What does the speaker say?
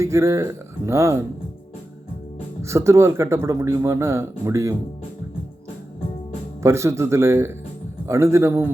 நான் சத்துருவால் கட்டப்பட முடியுமானா முடியும். பரிசுத்தத்தில் அனுதினமும்.